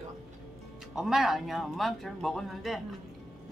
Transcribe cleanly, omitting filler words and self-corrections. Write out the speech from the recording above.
엄마는 아니야. 엄마는 계속 먹었는데.